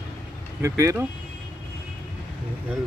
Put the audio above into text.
మీ పేరు? ఎల్.